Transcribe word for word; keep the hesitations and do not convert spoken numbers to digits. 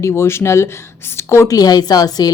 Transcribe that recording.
Devotional coat लिहायचा असेल.